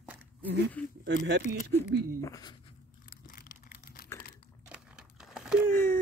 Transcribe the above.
I'm happy as could be.